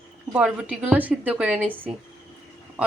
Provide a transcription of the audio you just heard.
বরবটিগুলো সিদ্ধ করে নিচ্ছি।